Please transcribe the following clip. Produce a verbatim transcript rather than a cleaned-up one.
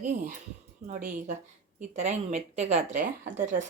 ನೋಡಿ, ಈಗ ಈ ಥರ ಹಿಂಗೆ ಮೆತ್ತಗಾದರೆ ಅದರ ರಸ.